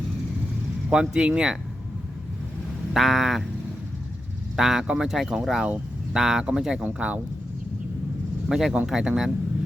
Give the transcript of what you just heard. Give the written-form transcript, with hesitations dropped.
ความจริงเนี่ย ตาก็ไม่ใช่ของเรา ตาก็ไม่ใช่ของเขา ไม่ใช่ของใครทั้งนั้น